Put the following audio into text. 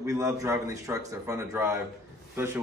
We love driving these trucks. They're fun to drive, especially